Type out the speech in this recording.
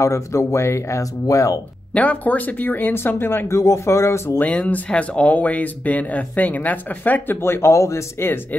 Out of the way as well. Now, of course, if you're in something like Google Photos, Lens has always been a thing, and that's effectively all this is.